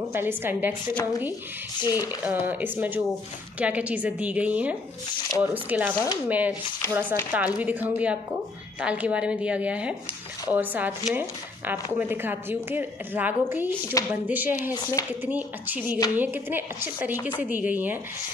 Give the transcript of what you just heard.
पहले इसका इंडेक्स दिखाऊंगी कि इसमें जो क्या क्या चीज़ें दी गई हैं, और उसके अलावा मैं थोड़ा सा ताल भी दिखाऊंगी आपको, ताल के बारे में दिया गया है। और साथ में आपको मैं दिखाती हूँ कि रागों की जो बंदिशें हैं इसमें कितनी अच्छी दी गई हैं, कितने अच्छे तरीके से दी गई हैं।